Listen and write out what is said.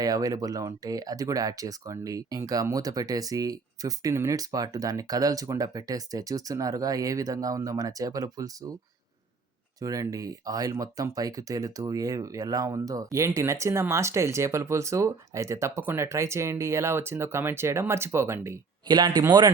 అవైలబుల్లో ఉంటే అది కూడా యాడ్ చేసుకోండి. ఇంకా మూత పెట్టేసి 15 మినిట్స్ పాటు దాన్ని కదల్చకుండా పెట్టేస్తే చూస్తున్నారుగా ఏ విధంగా ఉందో మన చేపల పులుసు. చూడండి, ఆయిల్ మొత్తం పైకి తేలుతూ ఎలా ఉందో. ఏంటి, నచ్చిందా మా స్టైల్ చేపల పులుసు? అయితే తప్పకుండా ట్రై చేయండి. ఎలా వచ్చిందో కమెంట్ చేయడం మర్చిపోకండి. ఇలాంటి మోర్ అండ్